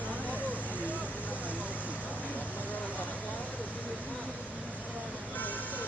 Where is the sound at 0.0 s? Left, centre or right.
Right.